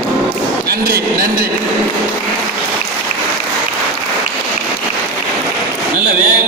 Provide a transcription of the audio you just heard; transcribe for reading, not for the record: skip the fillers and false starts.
நன்றி நன்றி. நல்ல வேகமா.